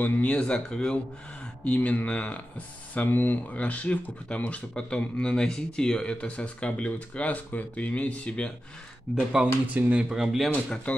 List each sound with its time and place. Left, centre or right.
0.0 s speech: left
0.3 s speech: centre
9.1 s speech: centre
10.0 s speech: centre
10.9 s speech: left